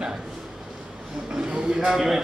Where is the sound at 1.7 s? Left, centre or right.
Centre.